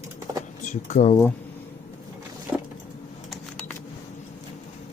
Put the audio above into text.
Цікаво.